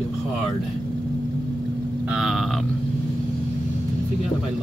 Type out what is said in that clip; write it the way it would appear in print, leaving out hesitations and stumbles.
Hard. Can I figure out if I